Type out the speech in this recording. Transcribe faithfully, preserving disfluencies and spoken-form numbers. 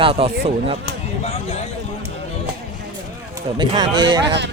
เก้าต่อศูนย์ครับ เสิร์ฟไม่ข้ามเองนะครับ